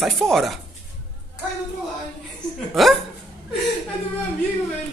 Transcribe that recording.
Sai fora. Caiu na trollagem. Hã? É do meu amigo, velho.